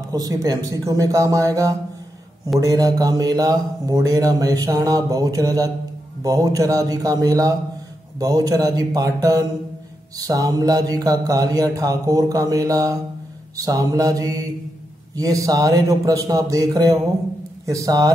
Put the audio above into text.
आपको सिर्फ एमसीक्यू में काम आएगा। मोढेरा का मेला, मोढेरा महसाणा, बहुचराजी का मेला, बहुचराजी पाटन, सामला जी का कालिया ठाकुर का मेला, सामला जी। ये सारे जो प्रश्न आप देख रहे हो ये सारे।